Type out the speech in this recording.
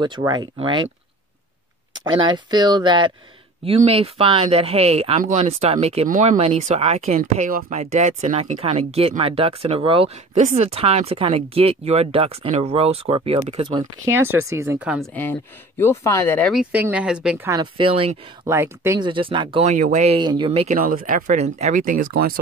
What's right, right? And I feel that you may find that, hey, I'm going to start making more money so I can pay off my debts and I can kind of get my ducks in a row. This is a time to kind of get your ducks in a row, Scorpio, because when Cancer season comes in, you'll find that everything that has been kind of feeling like things are just not going your way and you're making all this effort and everything is going so